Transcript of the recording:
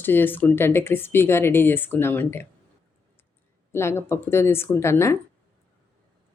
చేసుకుంటే, అంటే క్రిస్పీగా రెడీ చేసుకున్నామంటే. ఇలాగ పప్పుతో తీసుకుంటానా.